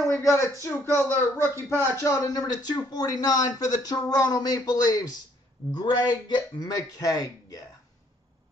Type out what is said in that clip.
We've got a two-color rookie patch auto number to 249 for the Toronto Maple Leafs, Greg McKegg.